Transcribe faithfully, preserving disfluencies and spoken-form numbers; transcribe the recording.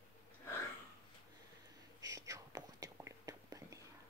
Shchobukh.